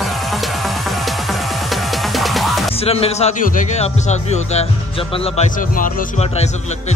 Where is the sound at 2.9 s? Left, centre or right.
Left.